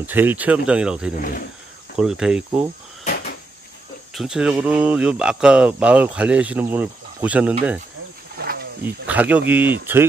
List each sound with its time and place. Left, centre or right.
0.0 s speech: centre
3.0 s cupboard open or close: left
4.1 s speech: centre
8.4 s wild animals: right
8.8 s speech: centre